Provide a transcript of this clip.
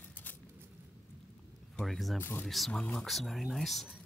For example, this one looks very nice.